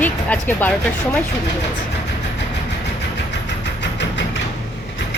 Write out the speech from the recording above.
ঠিক আজকে 12টার সময় শুরু হয়েছে।